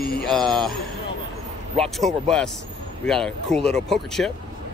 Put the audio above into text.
The Rocktober bus. We got a cool little poker chip.